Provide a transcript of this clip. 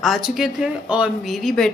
आ चुके थे और मेरी बेड।